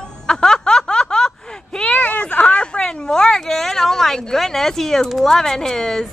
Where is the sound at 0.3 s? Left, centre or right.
Centre.